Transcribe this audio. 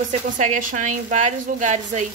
Você consegue achar em vários lugares aí.